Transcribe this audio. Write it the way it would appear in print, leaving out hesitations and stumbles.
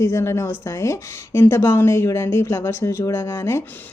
సీజన్లోనే వస్తాయి. ఎంత బాగున్నాయి చూడండి ఫ్లవర్స్ చూడగానే.